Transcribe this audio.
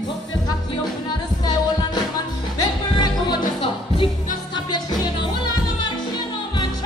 Up your cocky up in the sky, hold on, man. Make me record this up. Tick, stop your shit, hold on, man, shit, man.